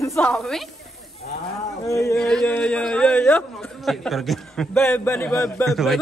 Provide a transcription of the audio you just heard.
¿Sabe? Ay, ay, ay, ay, ay, ay. ¿Pero qué?